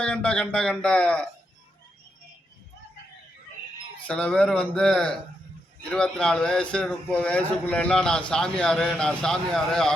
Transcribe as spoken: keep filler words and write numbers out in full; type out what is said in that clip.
கண்ட கண்ட கண்ட சில பேர் வந்து இருபத்தி நாலு வயசு முப்பது வயசுக்குள்ள எல்லாம் நான் சாமியார், நான் சாமியார்.